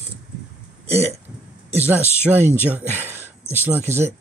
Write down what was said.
It is that strange. It's like, is it?